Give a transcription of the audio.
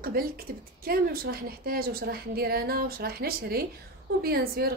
قبل كتبت كامل واش راح نحتاج، واش راح ندير أنا، واش راح نشري، و bien sûr.